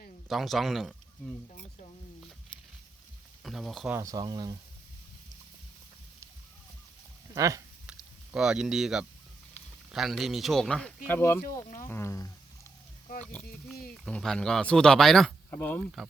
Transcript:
221 อืม 221 นบค21อ่ะก็ยินดีกับท่านที่มีโชคเนาะ ครับผม มีโชคเนาะ อืม ก็ยินดีที่ ลุงพันธุ์ก็สู้ต่อไปเนาะ ครับผม ครับ